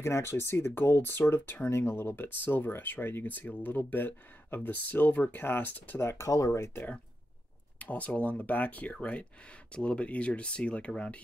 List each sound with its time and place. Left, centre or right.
0.0 s speech: left
5.9 s speech: left
6.2 s speech: left
7.8 s speech: left